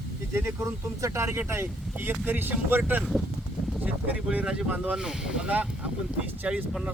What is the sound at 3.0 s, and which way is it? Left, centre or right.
Speech, centre.